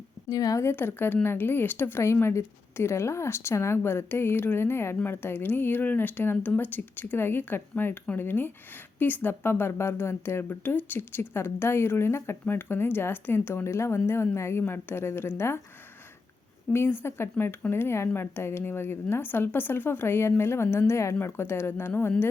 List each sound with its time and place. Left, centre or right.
0.3 s a woman's voice: left
0.6 s speech: left
16.7 s speech: left